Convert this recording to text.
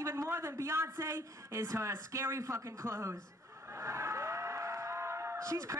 Even more than Beyonce is her scary fucking clothes. She's crazy.